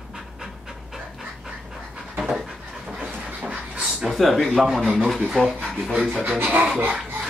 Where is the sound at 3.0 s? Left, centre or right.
Right.